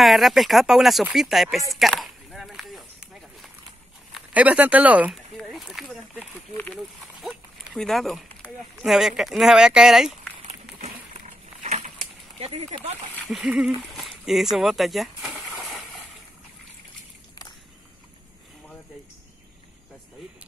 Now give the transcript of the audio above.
Agarrar pescado para una sopita de pescado. Primeramente Dios. Hay bastante lodo. Cuidado. No se vaya a caer ahí. ¿Ya te hiciste bota? Y hizo bota ya. Vamos a ver si hay pescadito.